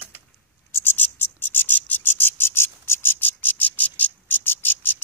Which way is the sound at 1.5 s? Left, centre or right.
Left.